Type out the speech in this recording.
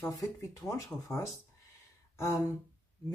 War fit wie Turnschuh fast.